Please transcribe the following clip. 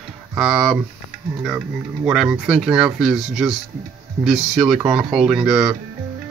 What I'm thinking of is just this silicone holding the